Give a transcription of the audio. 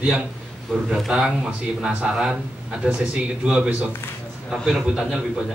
Yang baru datang masih penasaran, ada sesi kedua besok. Tapi rebutannya lebih banyak.